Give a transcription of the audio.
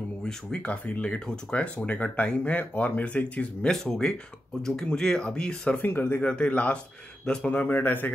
Movie शूवी काफ़ी late हो चुका है, सोने का टाइम है और मेरे से एक चीज़ मिस हो गई और जो कि मुझे अभी सर्फिंग करते करते लास्ट 10-15 मिनट ऐसे।